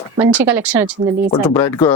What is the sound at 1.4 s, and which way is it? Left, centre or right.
Speech, centre.